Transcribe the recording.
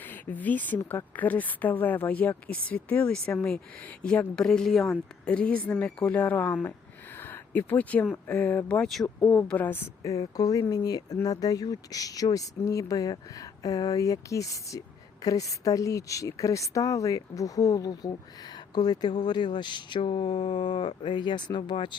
Вісімка кристалева, як і світилися ми, як брильянт, різними кольорами. І потім бачу образ, коли мені надають щось, ніби якісь кристали в голову, коли ти говорила, що яснобачення.